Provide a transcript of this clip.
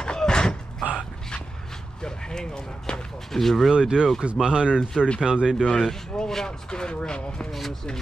Fuck. Got to hang on that motherfucker. You really do, because my 130 pounds ain't doing it. Just roll it out and spin it around. I'll hang on this end.